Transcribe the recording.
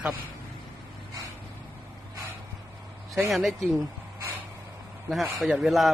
ครับ ใช้งานได้จริง นะฮะประหยัดเวลา